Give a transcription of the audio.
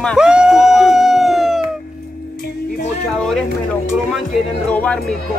Y mochadores me lo croman, quieren robar mi